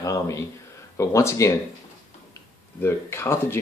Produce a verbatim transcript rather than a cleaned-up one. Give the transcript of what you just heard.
Army. But once again, the Carthaginian